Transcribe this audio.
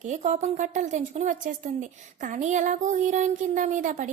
కోపం కట్టలు తెంచుకుని వచ్చేస్తుంది. కానీ ఎలాగో హీరోయిన్ కింద మీద పడి.